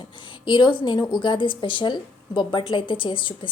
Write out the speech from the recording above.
ఈరోజు నేను ఉగాది స్పెషల్ బొబ్బట్లు అయితే చేసి చూపిస్తాను.